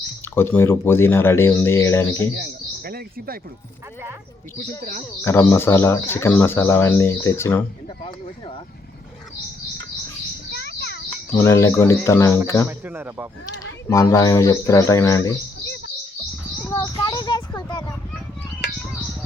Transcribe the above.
కొత్తిమీర, పుదీనా రెడీ ఉంది వేయడానికి. గరం మసాలా, చికెన్ మసాలా అవన్నీ తెచ్చినాం. నూనె కొనిస్తున్నాం. ఇంకా మా అన్న ఏమో చెప్తారట, వినండి. కర్రీ చేసుకుంటాను.